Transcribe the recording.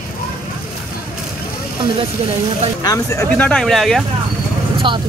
हम वैसे चले गए। कितना टाइम रह गया? 7।